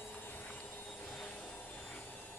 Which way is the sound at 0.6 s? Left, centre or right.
Left.